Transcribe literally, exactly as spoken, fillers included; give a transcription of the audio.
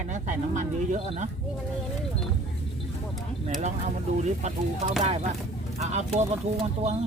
นะใส่น้ำมันเยอะๆอะนะ นี่มันมีอันนี้อยู่ หมดไหม ไหนลองเอามาดูดิปลาทูเข้าได้ปะเอาเอาตัวปลาทูมาตัวนึง